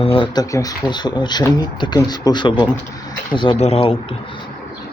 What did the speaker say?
Таким способом, чи мідь таким способом забирав.